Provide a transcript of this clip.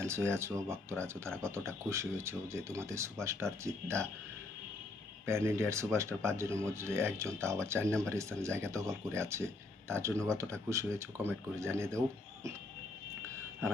হয়ে আছো, ভক্তরা আছো, তারা কতটা খুশি হয়েছে যে তোমাদের সুপারস্টার জিৎদা প্যান ইন্ডিয়ার সুপারস্টার পাঁচজনের মধ্যে একজন, তাও আবার 4 নম্বর স্থানে জায়গা দখল করে আছে, তার জন্য কতটা খুশি হয়েছে কমেন্ট করে জানিয়ে দাও। আর।